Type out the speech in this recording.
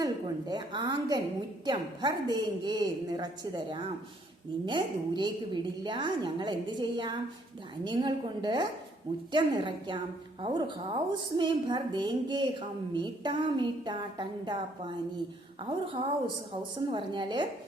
കൊണ്ട് ആംഗൻ മുറ്റം ഭർ ദേങ്കേ നിറച്ചു തരാം. നിന്നെ ദൂരേക്ക് വിടില്ല. ഞങ്ങൾ എന്ത് ചെയ്യാം? ധാന്യങ്ങൾ കൊണ്ട് മുറ്റം നിറയ്ക്കാം. Our house may Bhar ദേങ്കേ Hum Meetha Meetha ടണ്ടാ pani. Our house, house എന്ന് പറഞ്ഞാൽ